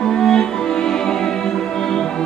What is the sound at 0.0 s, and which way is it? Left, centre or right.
Music, centre.